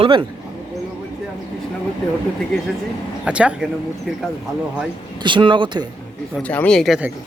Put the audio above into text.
বলবেন? আমি বলবো বলতে আমি কৃষ্ণনগর তেহট্ট থেকে এসেছি। আচ্ছা। এখানে মূর্তির কাজ ভালো হয়। কৃষ্ণনগর থেকে? আচ্ছা, আমি এইটাই থাকি।